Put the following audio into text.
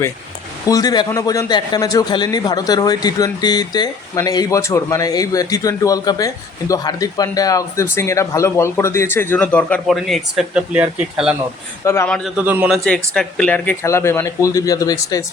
কুলদীপ এখনও পর্যন্ত একটা ম্যাচেও খেলেনি ভারতের হয়ে টি-20তে, মানে এই বছর, মানে এই টি-20 ওয়ার্ল্ড কাপে। কিন্তু হার্দিক পান্ডিয়া, অর্শদীপ সিং এরা ভালো বল করে দিয়েছে, এই জন্য দরকার পড়েনি এক্সট্রা একটা প্লেয়ারকে খেলানোর। তবে আমার যতদূর মনে হচ্ছে এক্সট্রা প্লেয়ারকে খেলাবে, মানে কুলদীপ যাদব এক্সট্রা।